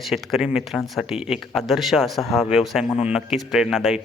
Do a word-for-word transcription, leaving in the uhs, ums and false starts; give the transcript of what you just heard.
शेतकरी मित्रांसाठी एक आदर्श असा हा व्यवसाय म्हणून नक्कीच प्रेरणादायी.